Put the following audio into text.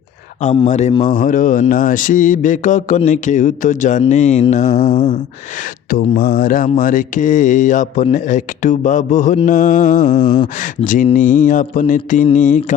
আমার মরণ আসিবে কখন কেউ তো জানে না। তোমার আমার কে আপন একটু ভাবো না, যিনি আপন তিনি।